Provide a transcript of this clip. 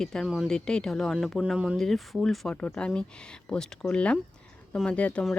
সীতার মন্দিরটা, এটা হলো অন্নপূর্ণা মন্দিরের ফুল ফটোটা আমি পোস্ট করলাম। তোমরা।